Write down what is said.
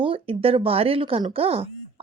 ఇద్దరు భార్యలు కనుక.